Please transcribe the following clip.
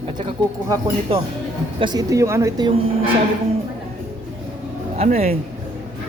At saka kukuha ko nito. Kasi ito yung ano, ito yung sabi kong ano eh.